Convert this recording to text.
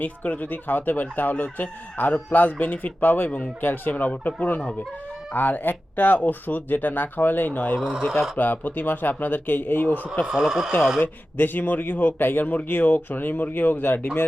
Mix করে যদি খাওয়াতে পারি তাহলে হচ্ছে আরও প্লাস বেনিফিট পাবো এবং ক্যালসিয়ামের অভাবটা পূরণ হবে। আর একটা ওষুধ যেটা না খাওয়ালেই নয় এবং যেটা প্রতি মাসে আপনাদেরকে এই ওষুধটা ফলো করতে হবে, দেশি মুরগি হোক, টাইগার মুরগি হোক, সোনালি মুরগি হোক, যারা ডিমের।